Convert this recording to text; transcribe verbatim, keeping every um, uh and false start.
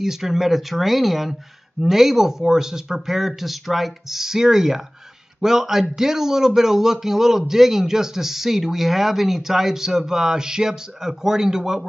Eastern Mediterranean naval forces prepared to strike Syria. Well, I did a little bit of looking, a little digging just to see, do we have any types of uh, ships according to what we're